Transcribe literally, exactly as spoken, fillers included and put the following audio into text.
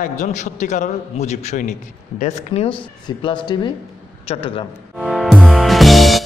একজন সত্যিকারের মুজিব সৈনিক। Desk news, C plus T V, Chattogram.